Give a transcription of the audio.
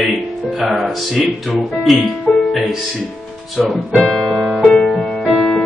A, C to E, A, C. So.